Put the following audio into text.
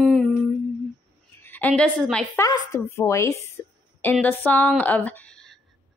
And this is my fast voice in the song of.